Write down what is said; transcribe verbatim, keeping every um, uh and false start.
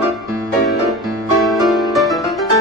(no speech)